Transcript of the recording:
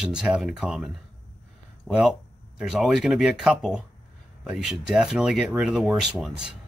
Have in common? Well, there's always going to be a couple, but you should definitely get rid of the worst ones.